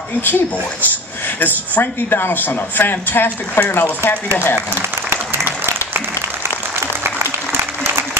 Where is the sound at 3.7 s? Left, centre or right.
Left.